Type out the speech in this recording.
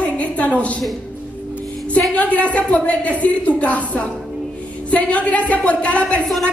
En esta noche. Señor, gracias por bendecir tu casa. Señor, gracias por cada persona.